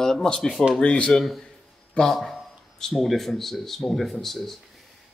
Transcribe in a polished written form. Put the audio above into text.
Must be for a reason, but small differences, small differences.